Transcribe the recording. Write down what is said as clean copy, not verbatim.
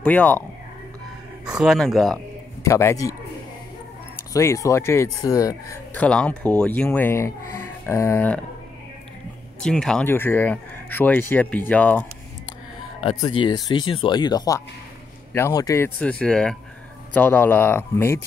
不要喝那个漂白剂。所以说这一次特朗普因为经常就是说一些比较自己随心所欲的话，然后这一次是遭到了媒体。